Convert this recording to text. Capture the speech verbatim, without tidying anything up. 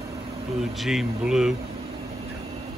Blue Jean Blue.